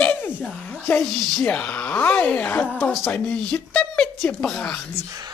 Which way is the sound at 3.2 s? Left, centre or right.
Centre.